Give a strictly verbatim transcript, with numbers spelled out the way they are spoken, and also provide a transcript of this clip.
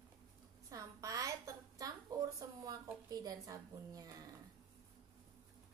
Sampai tercampur semua kopi dan sabunnya.